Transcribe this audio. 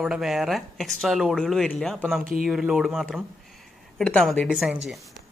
അവിടെ വേറെ എക്സ്ട്രാ ലോഡുകൾ വരില്ല. അപ്പോൾ നമുക്ക് ഈ ഒരു ലോഡ് മാത്രം എടുത്താൽ മതി ഡിസൈൻ ചെയ്യാൻ.